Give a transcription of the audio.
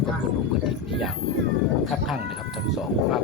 ขบวนองค์กฐินนี้อย่าง คับคั่งนะครับทั้งสองภาค